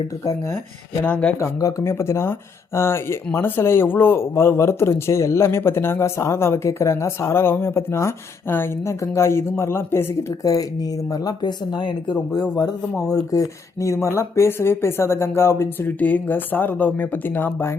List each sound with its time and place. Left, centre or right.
1.0 s speech: left
1.5 s speech: left
1.8 s speech: left
8.4 s speech: left
10.4 s speech: left
12.1 s speech: left
13.0 s speech: centre
13.3 s speech: left
16.0 s speech: left